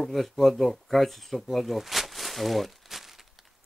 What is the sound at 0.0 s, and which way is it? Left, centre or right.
Speech, centre.